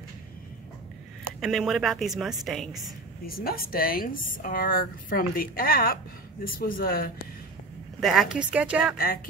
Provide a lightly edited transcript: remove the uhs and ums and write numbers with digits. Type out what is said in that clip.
And then what about these Mustangs? These Mustangs are from the app. This was the AcuSketch app?